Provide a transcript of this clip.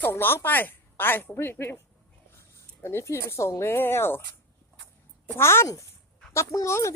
ส่งน้องไป ไปพี่ อันนี้พี่ไปส่งแล้ว พาน จับมือน้องเลย.